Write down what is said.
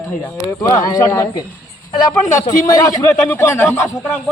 થઈ જા. તો આ ઉસાટ મત કર. અલ્યા પણ નથી મરી. અલ્યા સુરજ, તમે કોક આ છોકરાને.